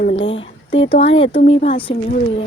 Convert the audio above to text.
မလဲ။သေသွားတဲ့သူ့မိဘဆွေမျိုးတွေရဲ့